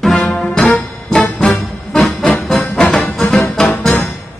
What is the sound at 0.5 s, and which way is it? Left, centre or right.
Music, centre.